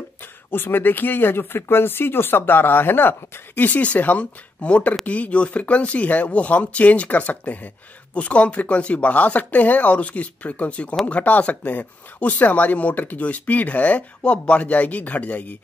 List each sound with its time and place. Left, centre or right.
0.5 s speech: left